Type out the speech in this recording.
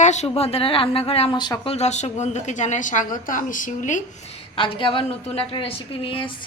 সুভদ্রা রান্নাঘরে আমার সকল দর্শক বন্ধুকে জানাই স্বাগত। আমি শিউলি। আজকে আবার নতুন একটা রেসিপি নিয়ে এসেছি।